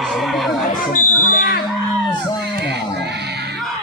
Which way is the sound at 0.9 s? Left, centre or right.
Left.